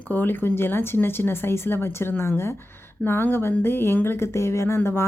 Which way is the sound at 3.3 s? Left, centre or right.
Left.